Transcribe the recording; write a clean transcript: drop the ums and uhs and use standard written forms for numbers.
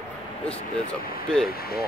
This is a big mall.